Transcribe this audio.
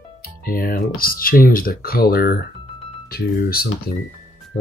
And let's change the color to something.